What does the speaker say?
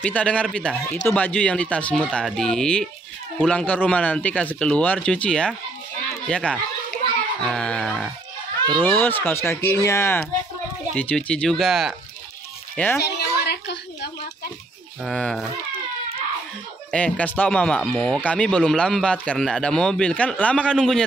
Pita, dengar Pita, itu baju yang di tasmu tadi, pulang ke rumah nanti kasih keluar cuci ya. Ya kah? Nah, terus kaos kakinya dicuci juga. Ya. Nah. Kasih tahu mamamu, kami belum lambat karena ada mobil. Kan lama kan nunggunya.